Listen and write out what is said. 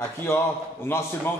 Aqui, ó, o nosso irmão.